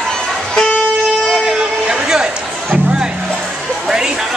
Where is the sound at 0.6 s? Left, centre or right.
Centre.